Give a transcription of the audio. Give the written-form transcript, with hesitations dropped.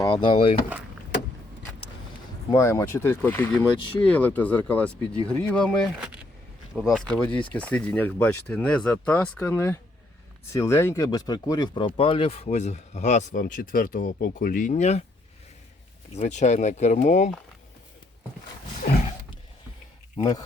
Падали. Маємо 4 склопідіймачі, електрозеркала з підігрівами. Будь ласка, водійське сидіння, як бачите, не затаскане, ціленьке, без прокурів, пропалів. Ось газ вам четвертого покоління. Звичайне кермо.